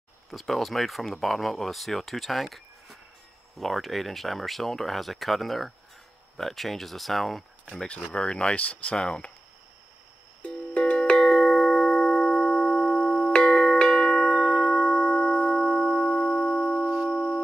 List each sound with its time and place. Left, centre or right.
0.3 s speech: centre
7.7 s speech: centre
10.7 s music: left
11.4 s music: centre
16.0 s music: left
16.8 s music: centre
17.1 s music: left